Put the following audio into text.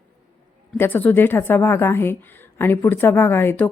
त्याचा जो देठाचा भाग आहे आणि पुढचा भाग आहे तो.